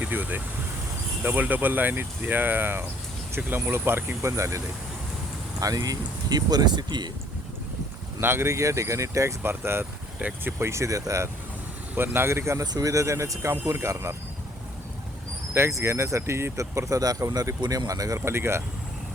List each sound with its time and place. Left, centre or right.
0.1 s speech: right
4.2 s speech: right
5.5 s speech: right
8.2 s speech: right
8.5 s speech: right
9.4 s speech: right
10.2 s speech: right
10.6 s speech: right
11.9 s speech: right
12.8 s speech: right
15.5 s speech: right
18.3 s speech: right